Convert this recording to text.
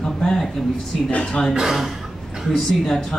Come back, and we've seen that time and time. We've seen that time.